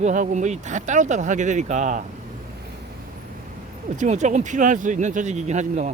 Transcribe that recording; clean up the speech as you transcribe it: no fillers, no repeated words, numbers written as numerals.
하고 뭐 다 따로따로 하게 되니까 어찌 보면 조금 필요할 수 있는 조직이긴 하지만.